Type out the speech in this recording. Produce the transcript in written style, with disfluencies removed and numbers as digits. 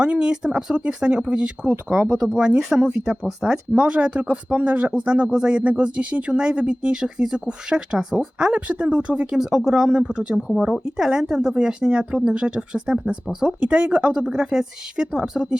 O nim nie jestem absolutnie w stanie opowiedzieć krótko, bo to była niesamowita postać. Może tylko wspomnę, że uznano go za jednego z 10 najwybitniejszych fizyków wszechczasów, ale przy tym był człowiekiem z ogromnym poczuciem humoru i talentem do wyjaśnienia trudnych rzeczy w przystępny sposób. I ta jego autobiografia jest świetną, absolutnie.